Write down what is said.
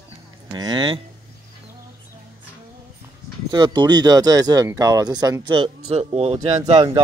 哎，这个独立的这也是很高了，我今天知道很高。